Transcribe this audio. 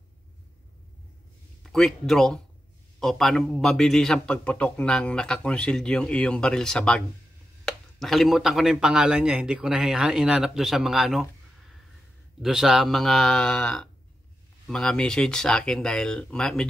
Quick draw o paano mabilis ang pagputok ng nakakoncealed yung iyong baril sa bag. Nakalimutan ko na yung pangalan niya, hindi ko na hinanap doon sa mga ano, doon sa mga message sa akin dahil medyo